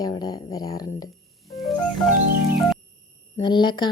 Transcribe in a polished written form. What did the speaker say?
അവിടെ വരാറുണ്ട്. നല്ല.